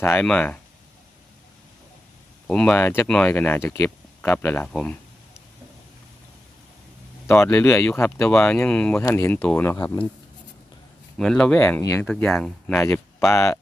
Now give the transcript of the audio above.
สายมา ผมว่าจักหน่อยก็น่าจะเก็บกลับแล้วล่ะผม ตอดเรื่อยๆอยู่ครับ แต่ว่ายังบ่ทันเห็นโตเนาะครับ มันเหมือนระแวงอหย่างสักอย่าง น่าจะปลา